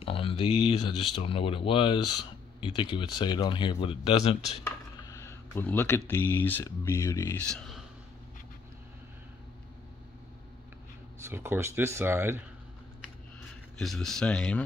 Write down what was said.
On these, I just don't know what it was. You think it would say it on here, but it doesn't. But look at these beauties. So of course this side is the same.